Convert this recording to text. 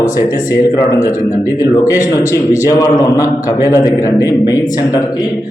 House అయితే సేల్కి రావడం జరిగిందండి. ఇది లొకేషన్ వచ్చి విజయవాడలో ఉన్న కబేలా దగ్గర అండి. మెయిన్ సెంటర్కి